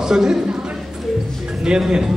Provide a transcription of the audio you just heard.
Sujit? Нет, нет.